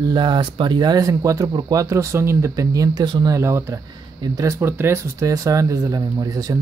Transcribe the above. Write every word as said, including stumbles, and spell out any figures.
Las paridades en cuatro por cuatro son independientes una de la otra. En tres por tres ustedes saben desde la memorización.